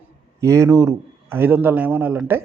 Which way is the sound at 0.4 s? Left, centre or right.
Centre.